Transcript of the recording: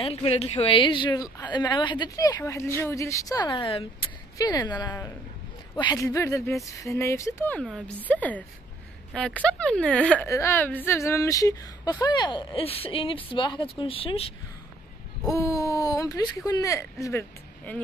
لكم هاد الحوايج مع واحد الريح، واحد الجو ديال الشتا، راه فعلا راه واحد البرد البنات هنايا في تطوان بزاف، أكثر من بزاف زعما، ماشي واخا يعني في الصباح كتكون الشمس و en plus كيكون البرد. يعني.